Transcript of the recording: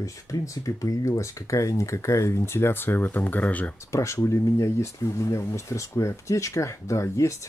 То есть, в принципе, появилась какая-никакая вентиляция в этом гараже. Спрашивали меня, есть ли у меня в мастерской аптечка. Да, есть.